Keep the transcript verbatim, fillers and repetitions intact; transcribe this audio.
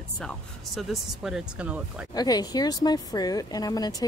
Itself. So this is what it's gonna look like. Okay, here's my fruit, and I'm gonna take